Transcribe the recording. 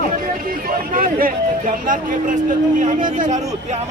त्यांना ते प्रश्न तुम्ही आम्ही विचारू ते.